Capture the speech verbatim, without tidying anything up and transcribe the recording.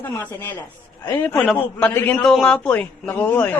Mga sinelas. Ayun po, pati ginto nga po eh. Nakuha eh.